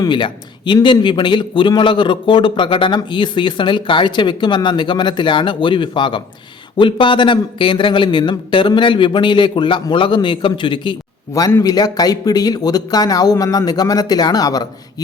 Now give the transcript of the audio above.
വില. ഇന്ത്യൻ വിപണിയിൽ കുരുമുളക് റെക്കോർഡ് പ്രകടനം ഈ സീസണിൽ കാഴ്ചവെക്കുമെന്ന നിഗമനത്തിലാണ് ഒരു വിഭാഗം. ഉൽപാദന കേന്ദ്രങ്ങളിൽ നിന്നും ടെർമിനൽ വിപണിയിലേക്കുള്ള മുളക് നീക്കം ചുരുക്കി വൻ വില കൈപ്പിടിയിൽ ഒതുക്കാനാവുമെന്ന നിഗമനത്തിലാണ് അവർ.